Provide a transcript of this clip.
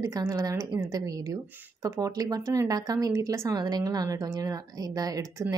എടുക്കാന്നുള്ളതാണ് ഇന്നത്തെ വീഡിയോ. ഇപ്പോൾ പോട്ട്ലി ബട്ടൺ ഉണ്ടാക്കാൻ വേണ്ടിയിട്ടുള്ള സാധനങ്ങളാണ് കേട്ടോ ഞാൻ ഇതാ എടുത്ത്.